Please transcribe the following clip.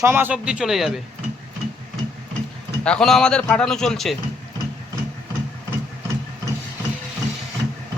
6 মাস অবধি চলে যাবে। এখনও আমাদের ফাটানো চলছে।